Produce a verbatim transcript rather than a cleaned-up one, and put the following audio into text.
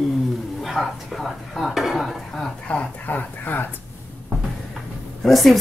Hot, hot, hot, hot, hot, hot, hot, hot. And let's see what's